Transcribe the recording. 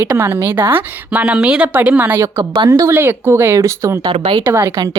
మన మీద పడి మన యొక్క బంధువులే ఎక్కువగా ఏడుస్తూ ఉంటారు బయట వారి కంటే.